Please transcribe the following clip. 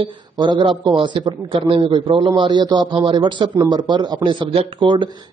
और अगर आपको वहां से करने में कोई प्रॉब्लम आ रही है तो आप हमारे व्हाट्सएप नंबर पर अपने सब्जेक्ट कोड।